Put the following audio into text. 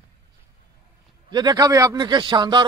ये देखा भाई आपने क्या शानदार।